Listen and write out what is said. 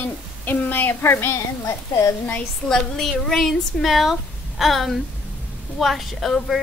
In my apartment and let the nice, lovely rain smell wash over.